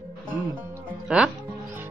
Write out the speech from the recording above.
Ah.